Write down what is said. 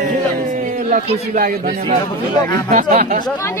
ल खुसी लाग्यो, धन्यवाद।